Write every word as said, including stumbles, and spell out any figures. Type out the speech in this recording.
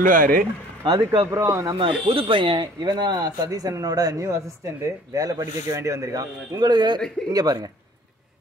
சொல்லுவார். அதுக்கப்புறம் நம்ம புது பையன் இவன் தான் சதீசனோட நியூ அசிஸ்டண்ட்டு, வேலை படிக்க வேண்டி வந்திருக்கான். உங்களுக்கு இங்கே பாருங்க.